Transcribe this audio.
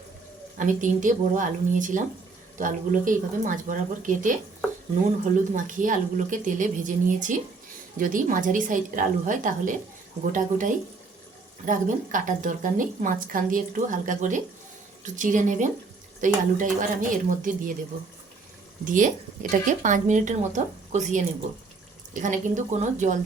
আমি তিনটে বড় আলু নিয়েছিলাম, তো আলুগুলোকে এইভাবে মাঝ বরাবর কেটে নুন হলুদ মাখিয়ে আলুগুলোকে তেলে ভেজে নিয়েছি। যদি মাঝারি সাইজের আলু হয় তাহলে গোটা গোটাই রাখবেন, কাটার দরকার নেই। মাঝখান দিয়ে একটু হালকা করে একটু চিড়ে নেবেন। তো এই আলুটা এবার আমি এর মধ্যে দিয়ে দেব। দিয়ে এটাকে 5 মিনিটের মতো কষিয়ে নেব। এখানে কিন্তু কোনো জল